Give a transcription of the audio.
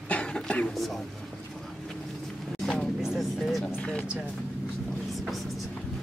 Sağ ol. Sağ ol. Ser serê, ser çav.